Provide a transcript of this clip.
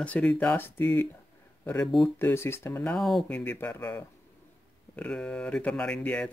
Una serie di tasti: Reboot System Now, quindi per ritornare indietro.